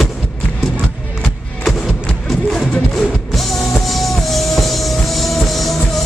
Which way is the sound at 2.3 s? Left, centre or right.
Centre.